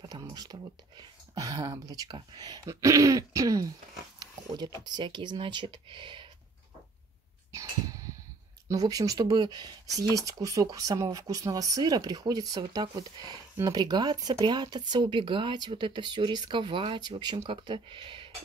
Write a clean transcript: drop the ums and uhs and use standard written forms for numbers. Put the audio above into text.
Потому что вот облачка ходят тут всякие, значит. Ну, в общем, чтобы съесть кусок самого вкусного сыра, приходится вот так вот напрягаться, прятаться, убегать, вот это все рисковать. В общем, как-то.